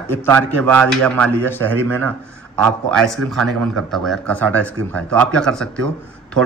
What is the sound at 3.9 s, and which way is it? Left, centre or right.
Speech, centre.